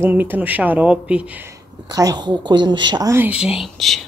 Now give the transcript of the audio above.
Vomita no xarope, cai coisa no chão. Ai, gente.